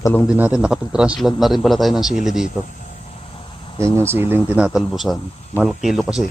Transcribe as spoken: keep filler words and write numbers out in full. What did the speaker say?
Talong din natin. Nakapag-transplant na rin pala tayo ng sili dito. Yan yung siling tinatalbusan. Mahal kilo kasi.